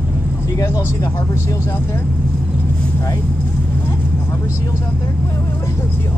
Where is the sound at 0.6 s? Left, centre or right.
Left.